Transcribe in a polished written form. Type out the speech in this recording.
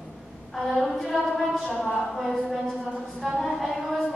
Ale ludzi ratować trzeba, bo Jezu będzie zatroskany, a jego.